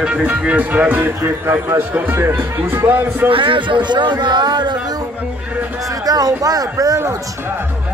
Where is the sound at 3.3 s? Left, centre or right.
Right.